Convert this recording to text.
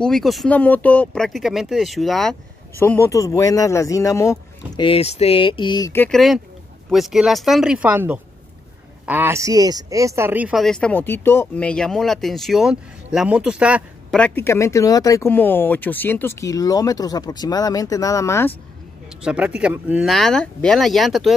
Cúbicos, una moto prácticamente de ciudad. Son motos buenas las Dynamo. ¿Y qué creen? Pues que la están rifando. Así es, esta rifa de esta motito me llamó la atención. La moto está prácticamente nueva, trae como 800 kilómetros aproximadamente nada más. O sea, prácticamente nada. Vean la llanta, todavía.